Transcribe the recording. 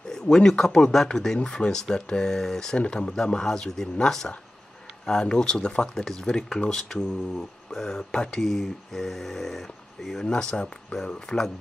When you couple that with the influence that Senator Muthama has within NASA, and also the fact that it's very close to party NASA flag